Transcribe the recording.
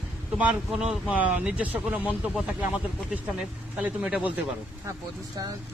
তোমার কোনো নিজস্ব কোনো মন্তব্য থাকলে আমাদের প্রতিষ্ঠানের, তাহলে তুমি এটা বলতে পারো। হ্যাঁ, প্রতিষ্ঠান।